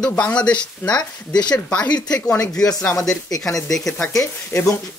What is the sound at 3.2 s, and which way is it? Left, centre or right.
Speech, left.